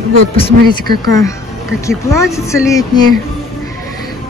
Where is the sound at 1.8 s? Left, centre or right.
Centre.